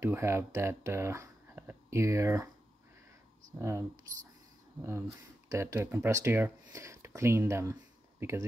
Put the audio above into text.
To have that air, that compressed air to clean them, because